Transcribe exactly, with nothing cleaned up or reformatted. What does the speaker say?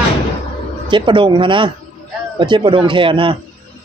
เจ็บประดงฮะนะ เจ็บประดงแขนฮะ.